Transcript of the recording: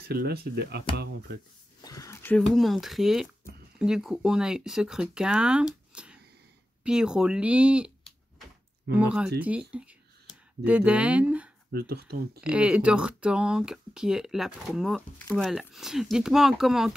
Celle-là, c'est des à part en fait. Je vais vous montrer. Du coup, on a eu ce crequin, Pyroli, Morati, Deden le Tortank et Tortank qui est la promo. Voilà. Dites-moi en commentaire.